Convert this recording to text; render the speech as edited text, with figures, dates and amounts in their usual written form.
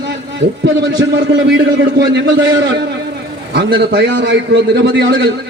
30 മനുഷ്യന്മാർക്കുള്ള വീടുകൾ കൊടുക്കുവാൻ ഞങ്ങൾ തയ്യാറാണ്. അങ്ങനെ തയ്യാറായിട്ടുള്ള നിരവധി ആളുകൾ.